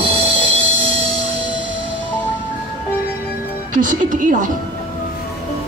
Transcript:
其实一直以来。